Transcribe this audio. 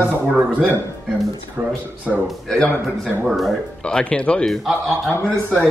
That's the order it was in, and it's crushed. So y'all didn't put it in the same order, right? I can't tell you. I'm gonna say.